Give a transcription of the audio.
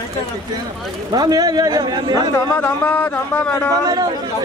Ma'am, या या या. थांबा थांबा थांबा मॅडम.